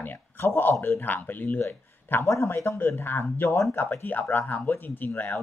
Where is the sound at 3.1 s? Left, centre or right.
Left.